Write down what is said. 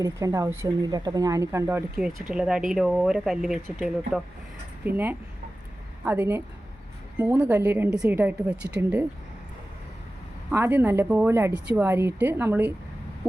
വിളിക്കേണ്ട ആവശ്യമൊന്നുമില്ല കേട്ടോ. അപ്പോൾ ഞാൻ കണ്ടോ അടുക്കി വെച്ചിട്ടുള്ളത്, അടിയിൽ ഓരോ കല്ല് വെച്ചിട്ടേ ഉള്ളൂ കേട്ടോ. പിന്നെ അതിന് 3 കല്ല് 2 സൈഡായിട്ട് വെച്ചിട്ടുണ്ട്. ആദ്യം നല്ലപോലെ അടിച്ചു വാരിയിട്ട് നമ്മൾ.